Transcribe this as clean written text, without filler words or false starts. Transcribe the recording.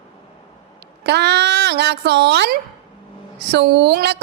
กลางอักษร สูงและ